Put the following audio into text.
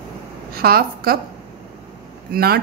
Half cup.